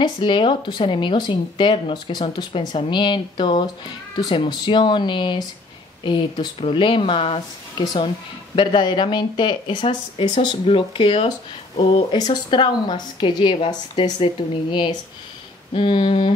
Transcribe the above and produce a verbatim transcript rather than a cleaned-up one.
Leo, tus enemigos internos, que son tus pensamientos, tus emociones, eh, tus problemas, que son verdaderamente esas, esos bloqueos o esos traumas que llevas desde tu niñez. Mm.